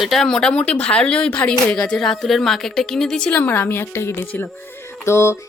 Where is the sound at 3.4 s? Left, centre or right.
Left.